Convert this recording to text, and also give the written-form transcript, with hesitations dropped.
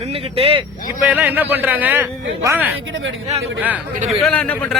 நின்னுகிட்டு இப்ப எல்லாம் என்ன பண்றாங்க? வாங்க, இப்ப எல்லாம் என்ன பண்றாங்க?